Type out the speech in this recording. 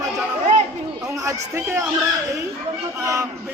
জানাবো। এবং আজ থেকে আমরা এই।